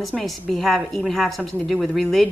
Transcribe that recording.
This may even have something to do with religion.